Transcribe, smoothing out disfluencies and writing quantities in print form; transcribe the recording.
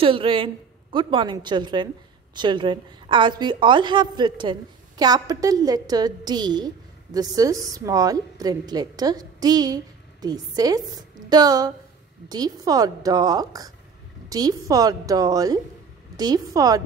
Children, good morning children. Children, as we all have written capital letter D, this is small print letter D. D says D. D for dog, D for doll, D for